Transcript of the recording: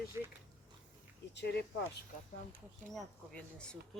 Рижик і черепашка. Там кошенятко несу. Тут.